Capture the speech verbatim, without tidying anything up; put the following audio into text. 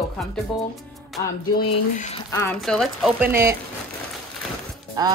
Comfortable um, doing. Um, so let's open it.